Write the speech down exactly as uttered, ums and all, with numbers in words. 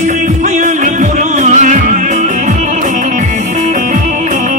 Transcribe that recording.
Hayal kurar.